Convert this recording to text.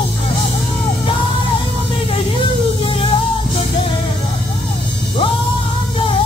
God able me to use you to rise again. Oh, I'm glad.